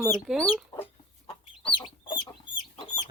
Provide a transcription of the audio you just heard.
இருக்கு.